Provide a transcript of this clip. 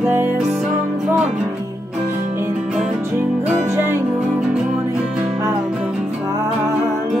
Play a song for me in the jingle jangle morning. I'll come following.